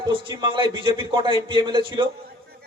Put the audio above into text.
পশ্চিম বাংলায় বিজেপির কটা এমপি এমএলএ ছিল?